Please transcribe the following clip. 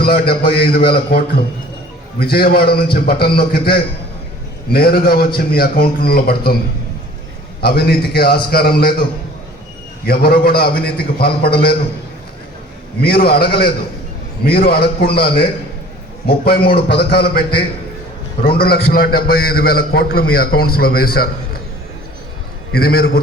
75,000 కోట్లు విజయవాడ నుంచి బటన్ నొక్కితే నేరుగా వచ్చి మీ అకౌంట్లలో పడుతుంది. అవినీతికి ఆస్కారం లేదు, ఎవరు కూడా అవినీతికి పాల్పడలేదు. మీరు అడగలేదు, మీరు అడగకుండానే 33 పథకాలు పెట్టి 2,75,000 కోట్లు మీ అకౌంట్స్లో వేశారు. ఇది మీరు.